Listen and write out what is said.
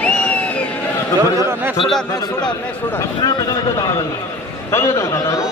Next shooter, next shooter, next shooter. পেছনে কেউ দাঁড়াবেন না, সরিয়ে দেন।